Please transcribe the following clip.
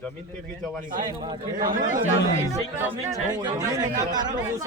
જમીન તો એટલી જવાની.